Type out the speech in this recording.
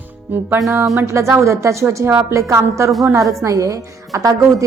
पण म्हटलं जाऊ द्या, त्याशिवाय आपले काम तर होणारच नाहीये. आता गवती.